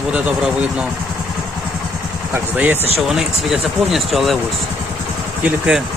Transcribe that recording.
Буде добре видно. Так, здається, що вони світяться повністю, але ось. Тільки.